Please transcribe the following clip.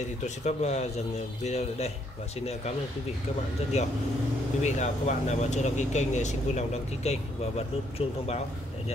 Thì tôi xin phép dừng video tại đây và xin cảm ơn quý vị các bạn rất nhiều. Quý vị nào các bạn nào mà chưa đăng ký kênh thì xin vui lòng đăng ký kênh và bật nút chuông thông báo để nhận.